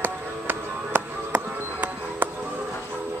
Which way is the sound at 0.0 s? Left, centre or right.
Right.